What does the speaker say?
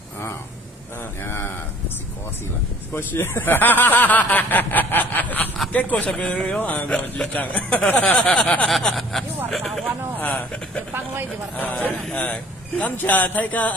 啊，呀，少し啦。少し。結構喋れるよ、あのじいちゃん。 Ini wartawan oh. Jepang lah di wartawan. 感謝大家。